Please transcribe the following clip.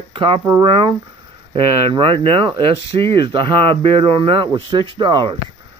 Copper round. And right now, SC is the high bid on that with $6.